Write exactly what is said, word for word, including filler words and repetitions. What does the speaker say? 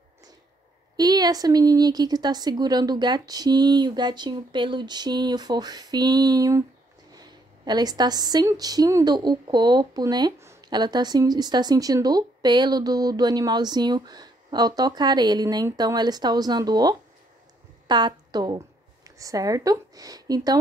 E essa menininha aqui que está segurando o gatinho, gatinho peludinho, fofinho. Ela está sentindo o corpo, né? Ela tá, está sentindo o pelo do, do animalzinho ao tocar ele, né? Então, ela está usando o tato, certo? Então,